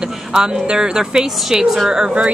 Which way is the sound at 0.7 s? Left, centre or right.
Centre.